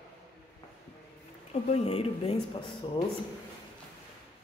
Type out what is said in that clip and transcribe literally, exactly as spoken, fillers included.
O banheiro bem espaçoso.